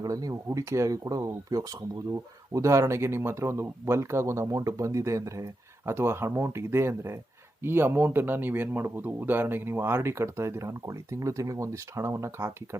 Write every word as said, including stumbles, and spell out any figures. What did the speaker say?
ನೀವು ಹೂಡಿಕೆಯಾಗಿ ಕೂಡ ಉಪಯೋಗಿಸ್ಕೊಬೋದು. ಉದಾಹರಣೆಗೆ ನಿಮ್ಮ ಹತ್ರ ಒಂದು ಬಲ್ಕಾಗಿ ಒಂದು ಅಮೌಂಟ್ ಬಂದಿದೆ ಅಂದರೆ ಅಥವಾ ಅಮೌಂಟ್ ಇದೆ ಅಂದರೆ ಈ ಅಮೌಂಟನ್ನು ನೀವೇನು ಮಾಡ್ಬೋದು, ಉದಾಹರಣೆಗೆ ನೀವು ಆರ್ ಡಿ ಕಟ್ತಾ ಇದ್ದೀರಾ ಅಂದ್ಕೊಳ್ಳಿ, ತಿಂಗಳು ತಿಂಗಳಿಗೆ ಒಂದಿಷ್ಟು ಹಣವನ್ನು ಹಾಕಿ ಕಟ್ತಾ.